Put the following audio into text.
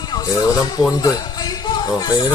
Eh, walang pondo eh. Okay.